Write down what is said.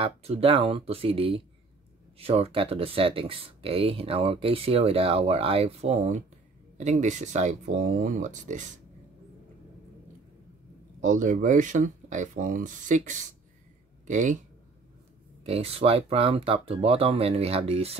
Up to down to see the shortcut to the settings. Okay, in our case here with our iPhone, I think this is iPhone, what's this? Older version, iPhone 6. Okay, swipe from top to bottom and we have the